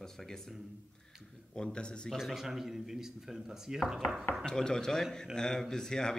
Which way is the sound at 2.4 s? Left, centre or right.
Centre.